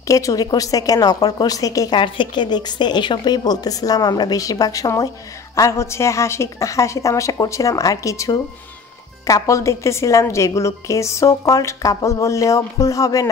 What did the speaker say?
কে চুরি করছে, কে নকল করছে, কে কার থেকে দেখছে, এসবই বলতেছিলাম আমরা বেশিরভাগ সময়। আর হচ্ছে হাসি হাসি তামাশা করছিলাম। আর কিছু কাপল দেখতেছিলাম যেগুলোকে সো কল্ড কাপল বললেও ভুল হবে না।